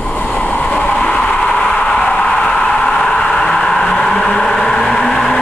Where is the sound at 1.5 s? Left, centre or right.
Left.